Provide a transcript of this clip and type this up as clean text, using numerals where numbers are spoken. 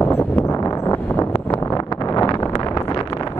(no speech)